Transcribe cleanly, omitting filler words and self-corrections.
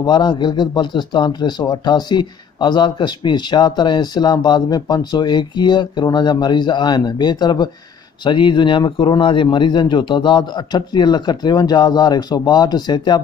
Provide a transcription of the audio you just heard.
12، گلگت بلتستان 388، آزاد ڪشمير 76 ۽ اسلام آباد ۾ 521 ڪرونا جا مريض آهن. ٻئي طرف سڄي دنيا ۾ ڪرونا جي مريضن جو تعداد 38,53,162، صحتياب.